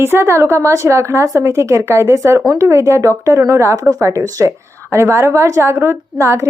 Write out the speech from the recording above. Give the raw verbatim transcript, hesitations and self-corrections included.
ડીસા તાલુકામાં છેલ્લા ઘણા સમયથી ગેરકાયદેસર ઊંટ વૈદ્ય ડોક્ટરોનો રાફડો ફાટ્યો છે અને વારંવાર જાગૃત નાગરિક.